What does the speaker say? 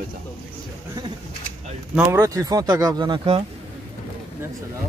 Номро телефон та гап занака.